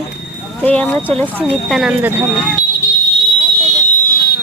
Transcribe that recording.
তো এই আমরা চলে এসেছি নিত্যানন্দ ধামে।